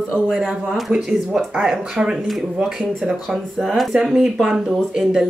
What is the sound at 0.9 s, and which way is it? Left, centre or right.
Speech, right.